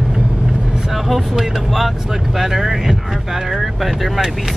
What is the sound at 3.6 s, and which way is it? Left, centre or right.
Speech, centre.